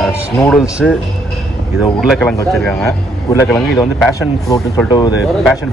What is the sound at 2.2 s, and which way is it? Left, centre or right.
Speech, centre.